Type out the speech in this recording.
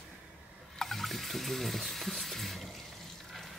By to bylo rozpustné.